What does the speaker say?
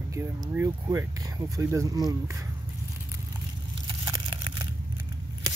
Get him real quick. Hopefully he doesn't move.